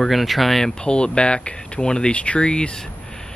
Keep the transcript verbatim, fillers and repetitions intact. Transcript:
We're gonna try and pull it back to one of these trees.